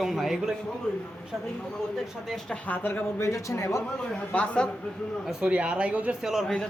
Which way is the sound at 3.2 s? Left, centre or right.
Left.